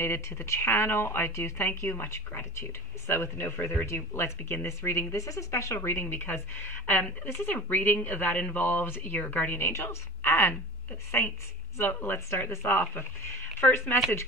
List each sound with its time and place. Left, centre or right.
0.0 s speech: left